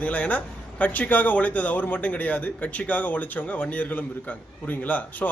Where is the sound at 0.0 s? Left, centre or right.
Left.